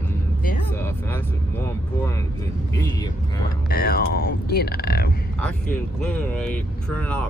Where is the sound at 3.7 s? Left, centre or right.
Left.